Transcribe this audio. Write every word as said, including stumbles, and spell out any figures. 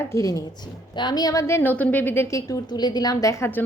ঘিরে নিয়েছি। তো আমি আমাদের নতুন বেবিদেরকে একটু তুলে দিলাম দেখার জন্য।